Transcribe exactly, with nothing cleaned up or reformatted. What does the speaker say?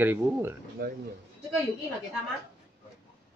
Ribu. 这个有印了，给他吗？